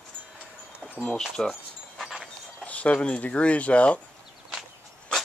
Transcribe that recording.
Almost 70 degrees out.